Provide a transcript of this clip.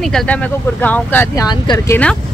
निकलता है मेरे को गुड़गांव का ध्यान करके ना।